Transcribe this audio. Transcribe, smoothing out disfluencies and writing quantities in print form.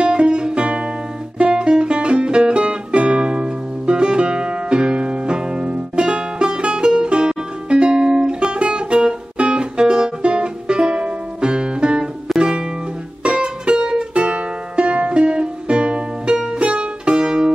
(no speech)